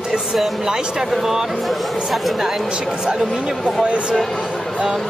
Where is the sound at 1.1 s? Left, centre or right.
Centre.